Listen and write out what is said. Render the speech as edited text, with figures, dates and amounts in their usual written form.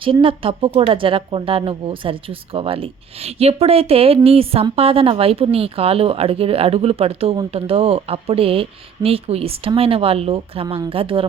చిన్న తప్పు కూడా జరగకుండా నువ్వు సరిచూసుకోవాలి. ఎప్పుడైతే నీ సంపాదన వైపు నీ కాలు అడుగులు పడుతూ ఉంటుందో అప్పుడే నీకు ఇష్టమైన వాళ్ళు క్రమంగా దూరం.